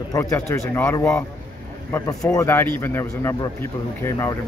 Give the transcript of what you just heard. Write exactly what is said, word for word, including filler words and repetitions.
The protesters in Ottawa, but before that even, there was a number of people who came out and